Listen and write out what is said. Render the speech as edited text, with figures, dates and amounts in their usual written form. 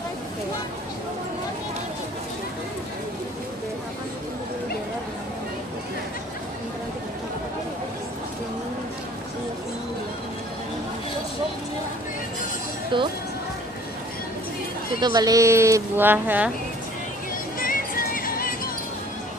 Tuh. Kita beli buah ya.